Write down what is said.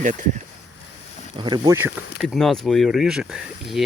Грибочок під назвою рижик є.